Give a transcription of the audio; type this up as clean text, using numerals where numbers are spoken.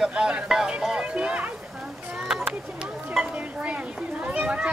Watch.